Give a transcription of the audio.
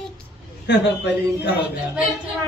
पहले इनका हो गया।